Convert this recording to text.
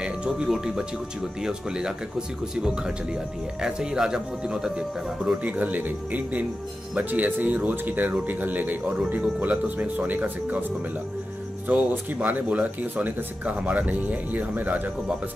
जो भी रोटी बची खुची होती है उसको ले जाकर खुशी खुशी वो घर चली जाती है। ऐसे ही राजा बहुत दिनों तक देखता रहा, रोटी घर ले गई। एक दिन बच्ची ऐसे ही रोज की तरह रोटी घर ले गई और रोटी को खोला तो उसमें एक सोने का सिक्का उसको मिला। तो उसकी माँ ने बोला कि सोने का सिक्का हमारा नहीं है, ये हमें राजा को वापस।